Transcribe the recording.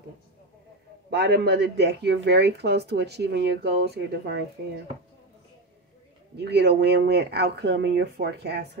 Bottom of the deck, you're very close to achieving your goals here, Divine Fam. You get a win-win outcome in your forecast.